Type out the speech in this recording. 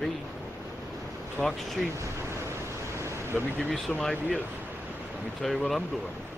Talk's cheap. Let me give you some ideas. Let me tell you what I'm doing.